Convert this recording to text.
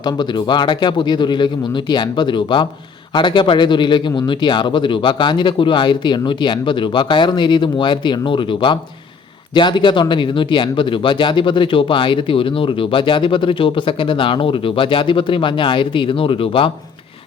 19 രൂപ. അടയ്ക്ക പുതിയ തൊടിയിലേക്ക് 350 രൂപ. അടയ്ക്ക പഴയ തൊടിയിലേക്ക് 360 രൂപ. കാഞ്ഞിരക്കുരു 1850 രൂപ. കയർ നേരിയത് 3800 രൂപ. ജാതിക്ക തൊണ്ടൻ 250 രൂപ. ജാതിപത്രി ചുവപ്പ് 1100 രൂപ. ജാതിപത്രി ചുവപ്പ് സെക്കൻഡ് 400 രൂപ. ജാതിപത്രി മഞ്ഞ 1200 രൂപ.